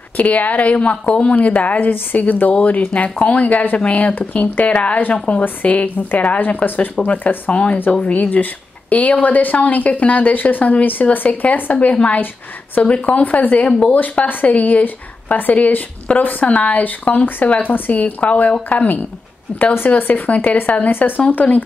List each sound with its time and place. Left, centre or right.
0.2 s a woman's voice: left
20.0 s speech: left